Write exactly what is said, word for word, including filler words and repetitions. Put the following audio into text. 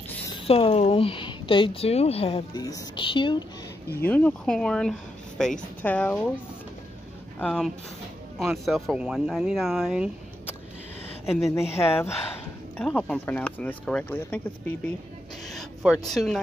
So they do have these cute unicorn face towels um, on sale for one ninety-nine. And then they have, I hope I'm pronouncing this correctly, I think it's B B, for two ninety-nine.